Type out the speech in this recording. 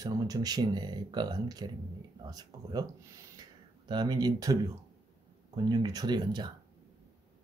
선언문 정신에 입각한 결의문이 나왔을 거고요. 그 다음에 인터뷰, 권영길 초대위원장.